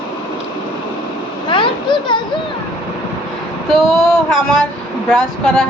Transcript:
তো আমার ব্রাশ করা।